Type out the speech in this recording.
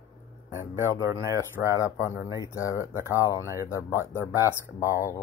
and build their nest right up underneath of it, the colony, their basketballs.